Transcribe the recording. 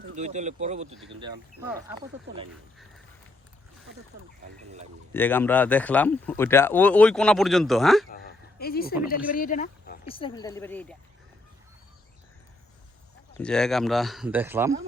দুই তলে পরবর্তীতে কিন্তু হ্যাঁ, আপাতত না। যে আমরা দেখলাম ওইটা ওই কোনা পর্যন্ত। হ্যাঁ, এই যে ইসরাফিল ডেলিভারি এটা না, ইসরাফিল ডেলিভারি এটা। জায়গা আমরা দেখলাম।